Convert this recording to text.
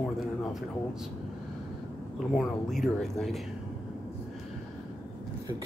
More than enough. It holds a little more than a liter, I think.